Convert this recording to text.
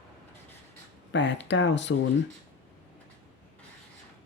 890